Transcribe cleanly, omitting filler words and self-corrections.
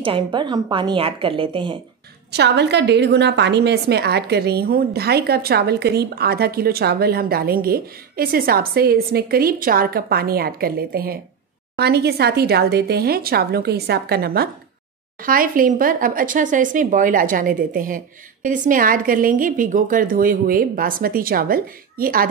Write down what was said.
Time पर हम पानी ऐड कर लेते हैं। चावल का 1.5 गुना पानी मैं इसमें ऐड कर रही हूँ। 2.5 कप चावल, करीब आधा किलो चावल हम डालेंगे। इस हिसाब से इसमें करीब 4 कप पानी ऐड कर लेते हैं। पानी के साथ ही डाल देते हैं चावलों के हिसाब का नमक। हाई फ्लेम पर अब अच्छा सा इसमें बॉईल आ जाने देते हैं। फिर इसमें ऐड कर लेंगे भिगो कर धोए हुए बासमती चावल। ये आधा